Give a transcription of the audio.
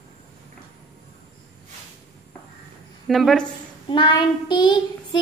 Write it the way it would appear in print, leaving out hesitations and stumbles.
Numbers. 90.